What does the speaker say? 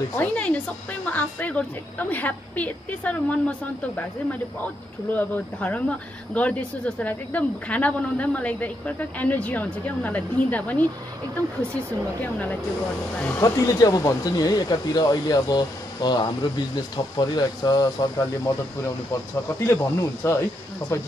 होइन, सबै म आफै गर्छु। एकदम ह्याप्पी, यति साह्रो मनमा सन्तोक भएको छ, मैले बहुत ठुलो अब धर्म गर्दैछु जस्तो लाग्छ। एकदम खाना बनाउँदा पनि मलाई एकदम एक प्रकारको एनर्जी आउँछ क्या, उनीहरूलाई दिँदा पनि एकदम खुसी छु म क्या उनीहरूलाई त्यो गर्नु पाएर। कतिले चाहिँ अब भन्छ नि है, एकातिर अहिले अब हाम्रो बिजनेस ठप परिरहेको छ, सरकारले मद्दत पुर्याउनु पर्छ, कतिले भन्नुहुन्छ है, तपाईँ।